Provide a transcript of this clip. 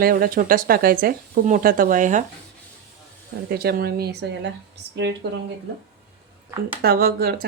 एवढा छोटाच टाकायचा आहे, खूप मोठा तवा आहे हा, तर त्याच्यामुळे मी असं याला स्प्रेड करून घेतलं. तवा.